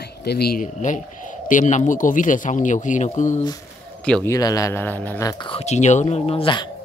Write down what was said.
Tại vì đấy, tiêm 5 mũi Covid rồi xong nhiều khi nó cứ kiểu như là trí nhớ nó giảm.